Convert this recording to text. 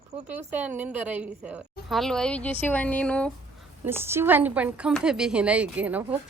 ફૂપ્યું છે ને નીંદર આવી છે હવે. હાલો, આવી ગયું શિવાની નું ને શિવાની પણ ખંભે બેહીને આવી ગઈ. એનો.